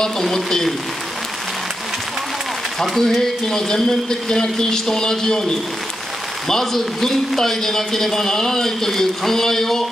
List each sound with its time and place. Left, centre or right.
0.0 s a man's voice: centre
2.8 s a man's voice: centre